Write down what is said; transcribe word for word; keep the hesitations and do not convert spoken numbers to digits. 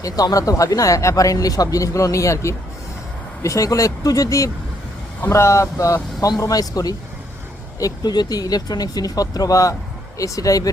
কিন্তু আমরা তো ভাবি না অ্যাপারেন্টলি সব জিনিসগুলো নিয়ে আর কি। বিষয়গুলো একটু যদি আমরা কম্প্রোমাইজ করি, একটু যদি ইলেকট্রনিক্স জিনিসপত্র বা এসি টাইপের।